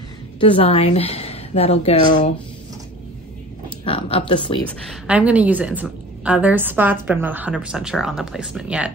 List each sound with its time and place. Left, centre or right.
0.4 s a woman's voice: centre
3.8 s speech: centre
4.8 s a woman's voice: centre